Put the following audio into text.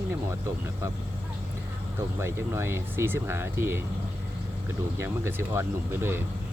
ในหม้อต้มนะครับ ต้มไว้จักหน่อย45นาที กระดูกยังมันก็สิอ่อนนุ่มไปเลย